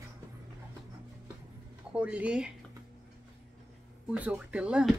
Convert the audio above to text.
Colher os hortelã.